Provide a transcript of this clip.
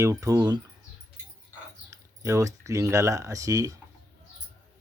उठवून व्यवस्थित लिंगाला अशी.